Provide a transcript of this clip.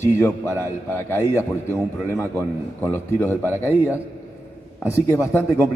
Cuchillo para el paracaídas, porque tengo un problema con los tiros del paracaídas. Así que es bastante complicado.